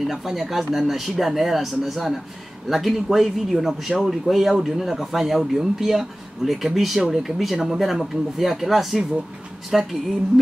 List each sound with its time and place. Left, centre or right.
0.0 s speech: centre